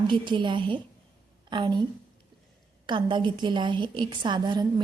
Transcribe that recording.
घेतलेला आहे आणि कांदा घेतलेला आहे एक साधारण.